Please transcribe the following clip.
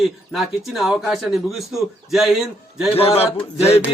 నాకు ఇచ్చిన అవకాశాన్ని ముగిస్తూ జై హింద్, జై భారత్, జై భీమ్.